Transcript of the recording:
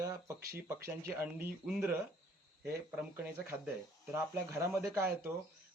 पक्षी, पक्ष्यांची अंडी, उंदरं हे प्रामुख्याने याचं खाद्य आहे. तर आपल्या घरामध्ये काय येतो?